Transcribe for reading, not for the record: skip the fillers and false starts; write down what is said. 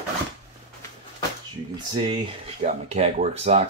As you can see, got my Kegworks socks